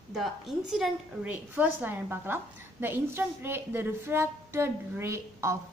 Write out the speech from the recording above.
The incident ray, first line பார்க்கலாம். The incident ray, the refracted ray of